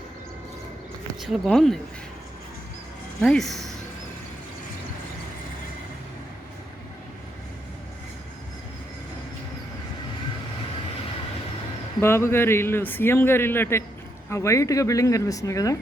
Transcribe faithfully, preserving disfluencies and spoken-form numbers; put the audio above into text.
చాలా బాగుంది, నైస్. బాబు గారి ఇల్లు, సీఎం గారి ఇల్లు అంటే ఆ వైట్గా బిల్డింగ్ కనిపిస్తుంది కదా.